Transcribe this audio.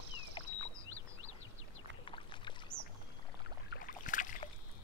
(no speech)